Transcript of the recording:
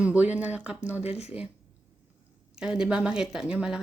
Jumbo yun na cup noodles eh. Kaya di ba makita nyo malaki.